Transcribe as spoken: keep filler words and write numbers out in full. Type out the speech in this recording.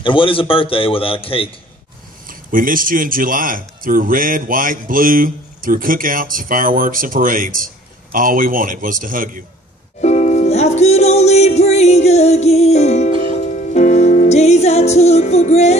And what is a birthday without a cake? We missed you in July through red, white, and blue, through cookouts, fireworks, and parades. All we wanted was to hug you. Life could only bring again days I took for granted.